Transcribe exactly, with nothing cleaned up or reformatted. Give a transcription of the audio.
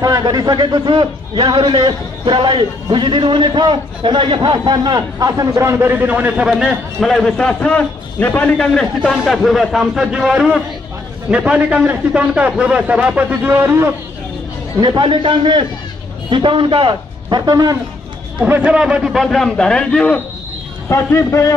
गरिसकेको छु। यहाँहरूले यस कुरालाई बुझिदिनु हुनेछ र यथास्थानमा आसन ग्रहण गरिदिनु हुनेछ भन्ने मलाई विश्वास छ। नेपाली काङ्ग्रेस चितवनका पूर्व सांसदज्यूहरू, नेपाली काङ्ग्रेस चितवनका पूर्व सभापतिज्यूहरू, नेपाली काङ्ग्रेस चितवनका वर्तमान उपसभापति बलराम धरेलज्यू, सचिव।